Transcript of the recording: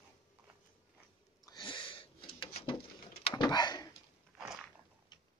Опа.